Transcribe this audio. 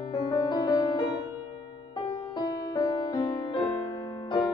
(no speech)